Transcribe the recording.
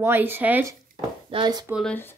Whitehead. Nice bullet.